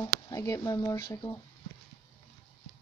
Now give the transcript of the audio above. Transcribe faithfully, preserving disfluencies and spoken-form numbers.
I get my motorcycle.